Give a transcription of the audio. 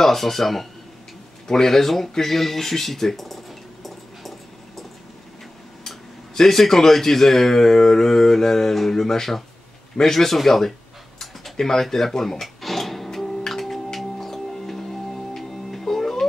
Sincèrement. Pour les raisons que je viens de vous susciter. C'est ici qu'on doit utiliser le machin. Mais je vais sauvegarder. Et m'arrêter là pour le moment.